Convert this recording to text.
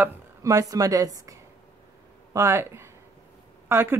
Most of my desk. Like, I could